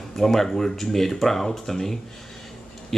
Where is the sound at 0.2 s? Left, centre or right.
Centre.